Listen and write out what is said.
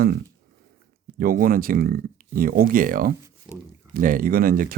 요거는 지금 이 옥이에요. 옥입니까? 네, 이거는 이제.